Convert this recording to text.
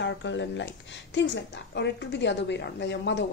And like things like that. Or it could be the other way around, where your mother